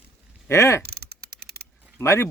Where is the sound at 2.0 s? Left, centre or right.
Left.